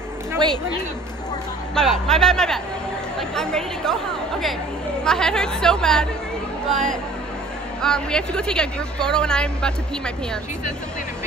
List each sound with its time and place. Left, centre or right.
1.8 s speech: centre
5.0 s speech: centre